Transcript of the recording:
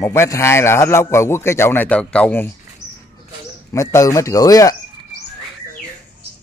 1,2 m là hết lốc rồi, quất cái chậu này cầu 1,4 m, 1,5 m á.